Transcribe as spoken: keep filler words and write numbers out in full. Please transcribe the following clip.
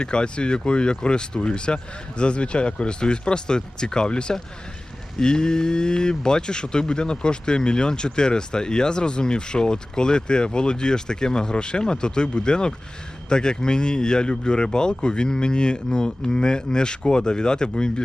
Аплікацію, якою я користуюся. Зазвичай я користуюсь, просто цікавлюся. І бачу, що той будинок коштує мільйон чотириста. І я зрозумів, що от коли ти володієш такими грошима, то той будинок, так як мені, я люблю рибалку, він мені, ну, не, не шкода віддати, бо він.